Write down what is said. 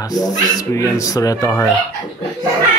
Experience रहता है।